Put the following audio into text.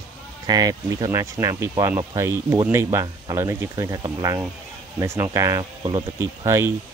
ខែមិថុនាឆ្នាំ2024នេះបាទ។ ឥឡូវនេះយើងឃើញថាកម្លាំងនៅក្នុងការពន្លត់អគ្គិភ័យ។